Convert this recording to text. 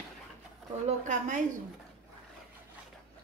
Colocar mais um.